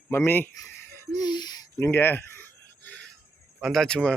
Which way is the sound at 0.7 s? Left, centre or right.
Left.